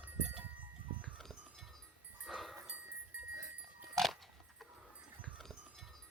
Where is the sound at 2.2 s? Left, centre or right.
Centre.